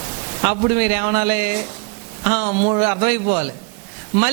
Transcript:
అప్పుడు మీరు ఏమనాలి? మూడు అర్థమైపోవాలి. మళ్ళీ.